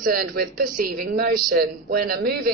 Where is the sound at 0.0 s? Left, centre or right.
Right.